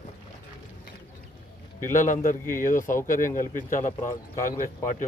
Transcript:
పిల్లలందరికీ ఏదో సౌకర్యం కల్పించాలా కాంగ్రెస్ పార్టీ.